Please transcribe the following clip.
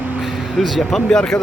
Hız yapan bir arkadaş.